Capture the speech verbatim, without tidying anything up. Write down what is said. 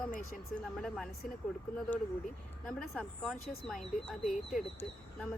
Affirmations നമ്മുടെ മനസ്സിന് കൊടുക്കുന്നതോടുകൂടി നമ്മുടെ sub conscious mind അത് ഏറ്റെടുത്ത് നമുക്ക്.